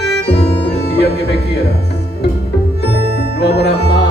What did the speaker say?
El día que me quieras, no habrá más.